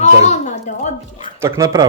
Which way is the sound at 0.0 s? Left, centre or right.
Left.